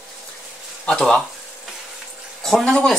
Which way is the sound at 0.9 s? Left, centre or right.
Centre.